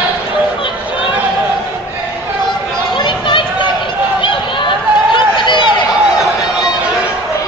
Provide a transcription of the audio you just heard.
25 seconds. Let's go, guys.